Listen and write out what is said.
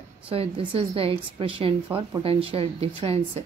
So this is the expression for potential difference.